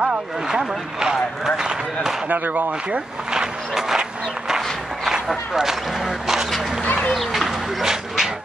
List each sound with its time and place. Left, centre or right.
0.5 s speech: centre
2.2 s speech: right
3.3 s a sound: centre
5.5 s speech: centre
7.1 s speech: centre
7.8 s dog: centre